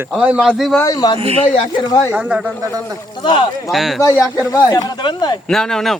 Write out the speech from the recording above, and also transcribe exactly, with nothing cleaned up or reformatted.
আমার মাঝি ভাই, মাঝি ভাই একের ভাই, মাঝি ভাই একের ভাই। নাও নাও নাও।